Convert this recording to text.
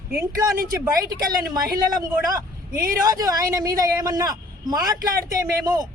ఇంట్లో నుంచి బయటికి వెళ్ళని మహిళలం కూడా ఈరోజు ఆయన మీద ఏమన్నా మాట్లాడితే మేము